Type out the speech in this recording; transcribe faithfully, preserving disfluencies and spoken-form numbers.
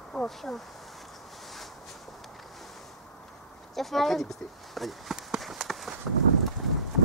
О, все. Я смотрю. Отходи быстрее. Отходи.